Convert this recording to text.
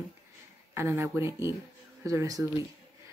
And then I wouldn't eat for the rest of the week.